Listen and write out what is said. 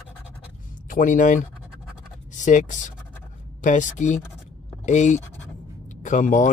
29, 6, Pesky, 8. Come on.